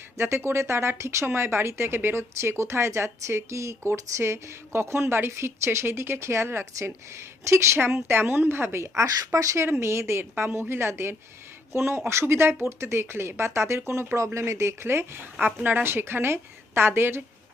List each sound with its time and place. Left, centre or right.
0.2 s speech: right
9.0 s speech: right
9.6 s speech: right